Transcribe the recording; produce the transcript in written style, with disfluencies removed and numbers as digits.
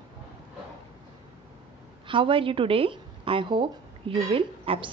How are you today? I hope you will.